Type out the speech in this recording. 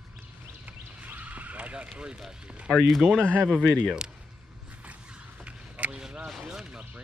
I got three back here. Are you going to have a video? I mean, the night's young, my friend.